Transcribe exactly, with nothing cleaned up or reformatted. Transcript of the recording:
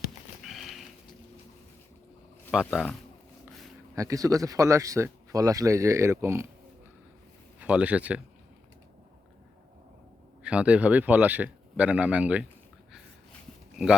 পাতা। হ্যাঁ, কিছু গাছে ফল আসছে, ফল আসলে এই যে এরকম ফল এসেছে। সাধারণত এভাবেই ফল আসে ব্যানানা ম্যাঙ্গোয়।